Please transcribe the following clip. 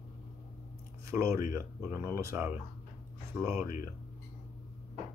Florida, porque no lo saben. Florida.